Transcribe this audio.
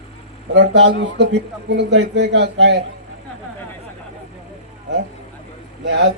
मला वाटतं आज नुसतं पीक टाकूनच जायचंय का काय? हा? नाही आज.